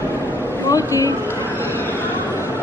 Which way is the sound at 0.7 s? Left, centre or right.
Left.